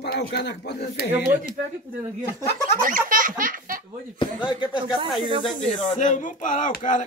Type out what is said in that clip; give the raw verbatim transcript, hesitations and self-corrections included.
Parar o carro na porta da Ferreira. Eu vou de pé aqui por dentro aqui. Eu vou de pé. Não, quer pescar traíra, né, Se eu não parar o carro.